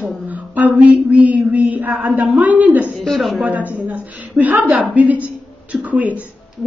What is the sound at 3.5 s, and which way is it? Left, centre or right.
A woman's voice, right.